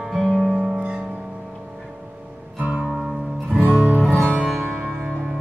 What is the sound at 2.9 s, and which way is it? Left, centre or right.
Music, centre.